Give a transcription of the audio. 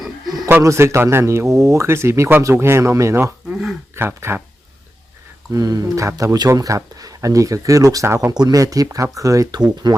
ความรู้สึกตอนนั้นนี่โอ้คือสิมีความสุขแห้งเนาะแม่เนาะ ครับครับ ครับท่านผู้ชมครับ อันนี้ก็คือลูกสาวของคุณแม่ทิพย์ครับ เคยถูกหวย